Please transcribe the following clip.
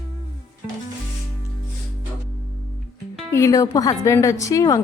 ఈలోపు హస్బెండ్ వచ్చి.